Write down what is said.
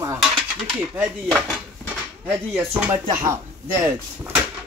معاها. L'équipe هذه السومه تاعها دارت.